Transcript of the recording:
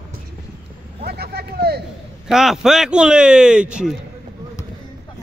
Café com leite. Café com leite.